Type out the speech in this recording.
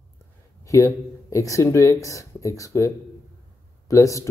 Here x into x, x square plus